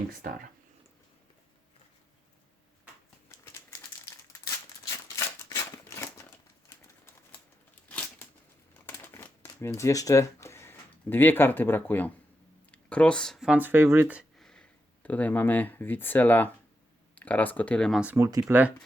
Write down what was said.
Star. Więc jeszcze dwie karty brakują. Cross, Fans Favorite. Tutaj mamy Witsela, Carrasco, Tielemans Multiple.